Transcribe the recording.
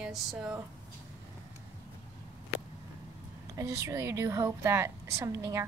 So I just really do hope that something